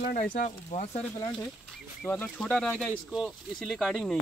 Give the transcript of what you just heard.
Plant ऐसा बहुत सारे प्लांट है तो मतलब छोटा रहेगा इसको, इसीलिए कटिंग नहीं।